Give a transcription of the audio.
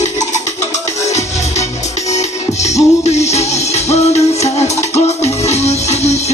Vou beijar, vou dançar, como